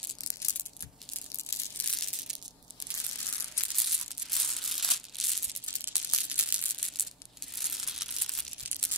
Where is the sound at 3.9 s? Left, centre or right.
Centre.